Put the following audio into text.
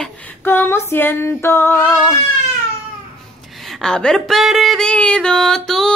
Como siento haber perdido tu.